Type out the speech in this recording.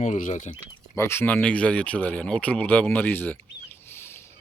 Olur zaten. Bak şunlar ne güzel yatıyorlar yani. Otur burada bunları izle.